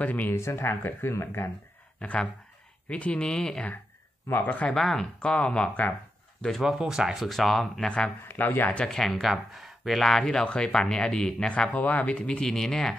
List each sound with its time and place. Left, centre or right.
0.0 s speech: left
0.3 s speech: left
2.0 s speech: centre
4.3 s speech: left
4.7 s speech: centre
6.6 s speech: centre
8.2 s speech: left
8.7 s speech: centre